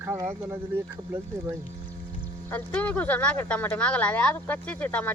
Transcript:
खाणार ना, तिला एक खपलंच नाही पाहिजे. आणि तुम्ही खुशाल मागे टमाटे मागायला आले, अजून कच्चेच आहे टमाटे.